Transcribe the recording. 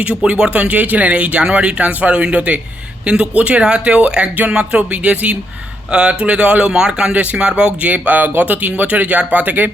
কিছু পরিবর্তন চেয়েছিলেন এই জানুয়ারি ট্রান্সফার উইন্ডোতে, কিন্তু কোচের হাতেও একজন মাত্র বিদেশি তুলে দেওয়া হলো, মার্ক আন্দ্রে সিমারবক, যে গত 3 বছরে যার পা থেকে।